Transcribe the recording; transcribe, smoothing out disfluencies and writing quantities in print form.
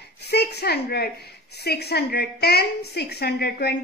600, 610, 620.